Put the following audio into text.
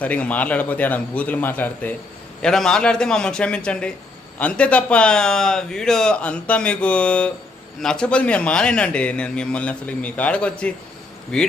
సరిగ్గా మాట్లాడకపోతే, ఏడన్నా బూతులు మాట్లాడితే, ఏడన్నా మాట్లాడితే మమ్మల్ని క్షమించండి, అంతే తప్ప వీడియో అంతా మీకు నచ్చకపోతే మీరు మానేయండి. నేను మిమ్మల్ని అసలు మీ కాడకు వచ్చి వీడియో.